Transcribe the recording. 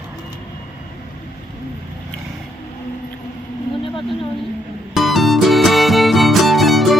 ধনে পাতা নেওনি।